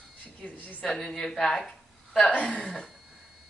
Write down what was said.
She's sending you back.